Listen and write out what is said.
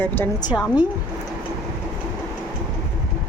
এটা নিচ্ছি আমি।